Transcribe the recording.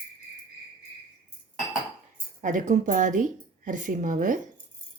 அதுக்கும் பாதி அரிசி மாவு.